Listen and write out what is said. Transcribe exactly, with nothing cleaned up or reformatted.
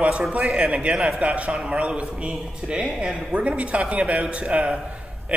Swordplay, and again, I've got Sean and Marla with me today, and we're gonna be talking about uh,